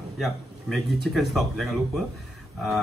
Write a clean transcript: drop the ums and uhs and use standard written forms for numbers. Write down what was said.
Yap, Maggi chicken stock, jangan lupa.